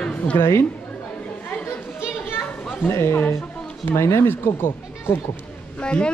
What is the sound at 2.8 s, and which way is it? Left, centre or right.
Speech, left.